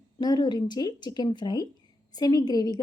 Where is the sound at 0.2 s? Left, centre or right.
Centre.